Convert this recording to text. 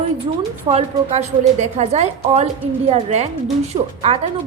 June ফল প্রকাশ হলে দেখা যায় অল ইন্ডিয়ার র্যাঙ্ক 298।